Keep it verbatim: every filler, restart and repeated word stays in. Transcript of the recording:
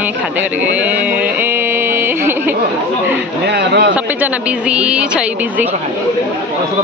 खाँदै गरेको। ए, सबैजना बिजी छ है, बिजी।